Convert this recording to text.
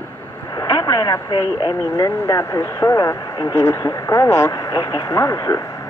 Eble la plej eminenta persono en tiu ĉi skolo estis Mengzi.